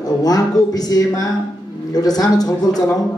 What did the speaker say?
उहाँको विषयमा एउटा सानो छलफल चलाउँ।